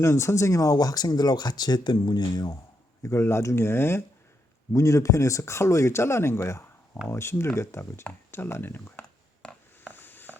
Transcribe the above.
선생님하고 학생들하고 같이 했던 무늬예요. 이걸 나중에 무늬를 표현해서 칼로 이걸 잘라낸 거야. 힘들겠다, 그지? 잘라내는 거야.